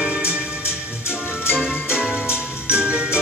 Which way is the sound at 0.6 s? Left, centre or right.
Left.